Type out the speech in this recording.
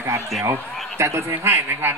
ครับเดี๋ยวจัดตัวเพลงให้นะครับ